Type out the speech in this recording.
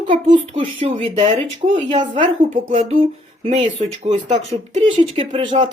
Капустку, що в відеречку, я зверху покладу мисочку, ось так, щоб трішечки прижати.